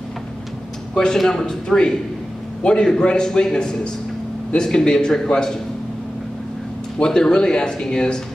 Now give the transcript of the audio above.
Question number 3, what are your greatest weaknesses? This can be a trick question. What they're really asking is,